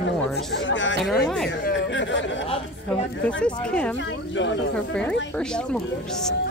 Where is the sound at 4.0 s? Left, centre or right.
Left.